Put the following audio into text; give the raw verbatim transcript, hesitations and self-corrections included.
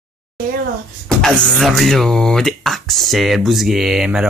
Pozdrav ljudi, Akserbus Gamer.